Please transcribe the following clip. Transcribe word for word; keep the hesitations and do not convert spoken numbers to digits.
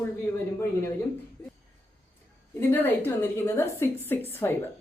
Full view വരുമ്പോൾ ഇങ്ങനെ വരും. ഇതിന്റെ റേറ്റ് വന്നിരിക്കുന്നത് six six five.